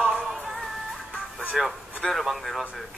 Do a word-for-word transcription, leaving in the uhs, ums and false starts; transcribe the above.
제가 무대를 막 내려와서 이렇게.